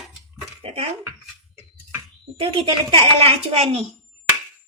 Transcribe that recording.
Tak tahu. Itu kita letak dalam acuan ni.